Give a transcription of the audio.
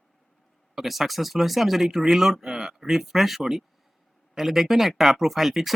ওকে, successful হয়েছে। আমি যদি একটু রিলোড রিফ্রেশ করি তাহলে দেখবেন একটা প্রোফাইল পিকচার।